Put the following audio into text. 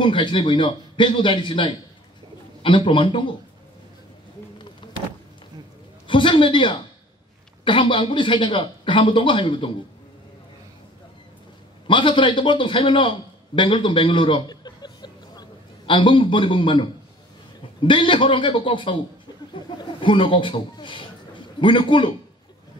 Phone khaisinai buino, Facebook dai sinai. Ano proman tongo. Social media kaham bo ang puri sai thangkha, kaham bo tongo, hamya bo tongo. Masa chwrai to bo tong saimano, Bangalore tong, Bangalore o. Ang bung boni bung mano. Daily horo hwnkhe bo kok sao. Phone o kok sao. Buino kulo.